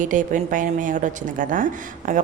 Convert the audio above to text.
అయిపోయిన పైన మేగడ వచ్చింది కదా, అవి.